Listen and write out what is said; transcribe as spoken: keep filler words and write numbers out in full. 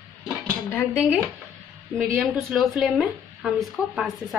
अब ढक देंगे medium to slow flame में। हम इसको पाँच से सात।